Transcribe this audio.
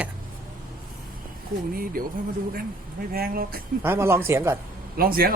คู่นี้เดี๋ยวค่อยมาดูกัน ไม่แพงหรอก มาลองเสียงก่อน ลองเสียง